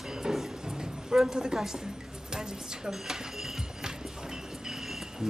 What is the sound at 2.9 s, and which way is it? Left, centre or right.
Music, centre.